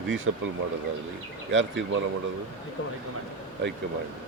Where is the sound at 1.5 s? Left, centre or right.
Right.